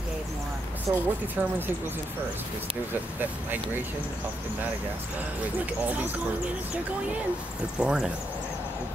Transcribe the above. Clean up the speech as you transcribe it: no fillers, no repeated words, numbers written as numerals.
Gave more. So what determines who goes in first? Because there was that migration up in Madagascar where all Look, it's all going these birds. in. They're going in. They're born in.